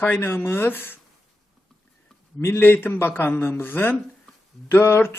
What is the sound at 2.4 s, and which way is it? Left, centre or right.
A man's voice, left.